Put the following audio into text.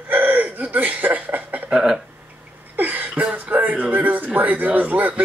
Hey, you did. It was crazy, man. It was crazy. It was lit, man.